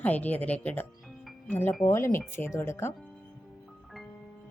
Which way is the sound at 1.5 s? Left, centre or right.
Left.